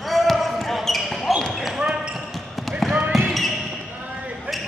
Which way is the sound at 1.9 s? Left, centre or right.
Right.